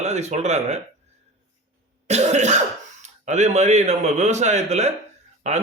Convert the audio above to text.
அதை சொல்கிறாங்க. அதே மாதிரி நம்ம விவசாயத்தில்.